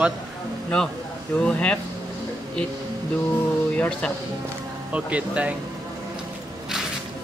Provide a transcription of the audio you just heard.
What? No, you have it do yourself. Okay, thanks.